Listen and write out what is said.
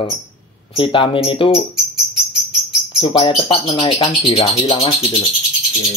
Vitamin itu supaya cepat menaikkan birahi lah, Mas, gitu loh.